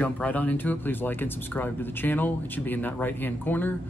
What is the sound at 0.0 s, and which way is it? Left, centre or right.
Speech, centre.